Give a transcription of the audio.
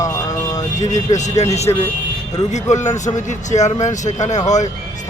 জিবির প্রেসিডেন্ট হিসেবে। রোগী কল্যাণ সমিতির চেয়ারম্যান সেখানে হয়।